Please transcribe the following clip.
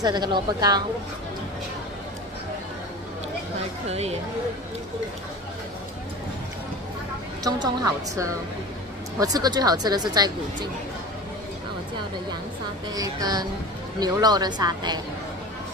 这个萝卜糕还可以，中中好吃。我吃过最好吃的是在古晋。那我叫的羊沙爹跟牛肉的沙爹。